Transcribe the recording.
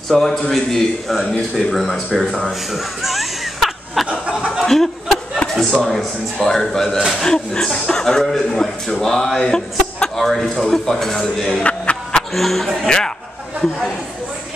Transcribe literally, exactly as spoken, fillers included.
So I like to read the uh, newspaper in my spare time, so this song is inspired by that. And it's, I wrote it in like July, and it's already totally fucking out of date. Yeah.